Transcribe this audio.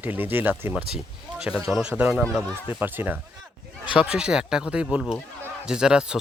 নিজেই লাথি মারছি, সেটা জনসাধারণ আমরা বুঝতে পারছি না। সবশেষে একটা কথাই বলবো যে যারা।